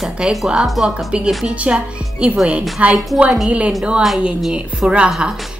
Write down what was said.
Akawekwa hapo akapiga picha hivyo, yani haikuwa ni ile ndoa yenye furaha.